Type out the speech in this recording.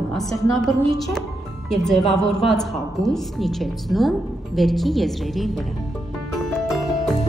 Ասեղնաբռնիչը և ձևավորված հագույցն իջեցնում վերքի եզրերի վրա։